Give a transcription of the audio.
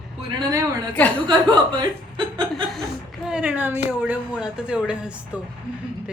पूर्ण नाही होणार, चालू करू आपण. कारण आम्ही एवढे मुळातच एवढे हसतो.